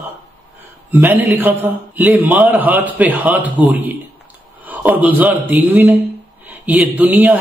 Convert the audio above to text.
मैंने लिखा था ले मार हाथ पे हाथ गोरिये, और गुलजार दीनवी ने ये दुनिया।